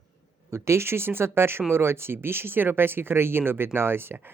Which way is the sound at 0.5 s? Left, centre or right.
Right.